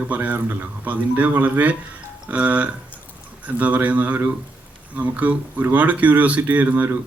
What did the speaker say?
പറയാറുണ്ടല്ലോ. അപ്പോൾ അതിന്റെ വളരെ എന്താ പറയുന്ന ഒരു നമുക്ക് ഒരുപാട് ക്യൂരിയോസിറ്റി വരുന്ന ഒരു.